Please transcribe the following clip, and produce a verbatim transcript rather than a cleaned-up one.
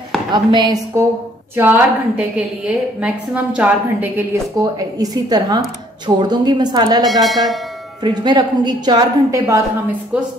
अब मैं इसको चार घंटे के लिए, मैक्सिमम चार घंटे के लिए इसको इसी तरह छोड़ दूंगी, मसाला लगाकर फ्रिज में रखूंगी। चार घंटे बाद हम इसको।